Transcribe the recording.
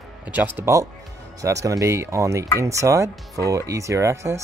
Adjuster bolt. So that's going to be on the inside for easier access.